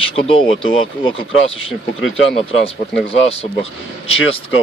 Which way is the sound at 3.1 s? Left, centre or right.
Centre.